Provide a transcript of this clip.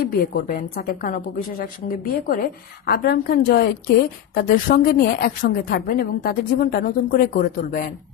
বিয়ে করবেন। শাকিব খান অপু বিশ্বাস একসঙ্গে বিয়ে করে আবরাম খান জয়কে তাদের সঙ্গে নিয়ে একসঙ্গে থাকবেন এবং তাদের জীবনটা নতুন করে গড়ে তুলবেন।